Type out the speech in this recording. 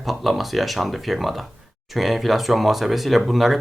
Patlaması yaşandı firmada. Çünkü enflasyon muhasebesiyle bunları